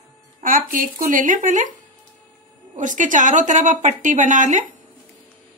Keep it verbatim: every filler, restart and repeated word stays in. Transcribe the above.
आप केक को ले लें पहले, उसके चारों तरफ आप पट्टी बना लें।